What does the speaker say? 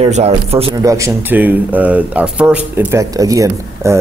There's our first introduction to our first, in fact, again,